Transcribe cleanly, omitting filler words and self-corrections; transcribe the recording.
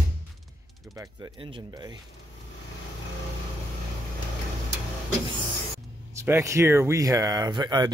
Go back to the engine bay. So back here we have a